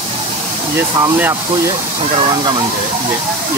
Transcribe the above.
ये सामने आपको ये शंकर भगवान का मंदिर है, ये।